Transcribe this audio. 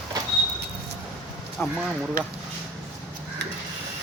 அம்மா முருகா.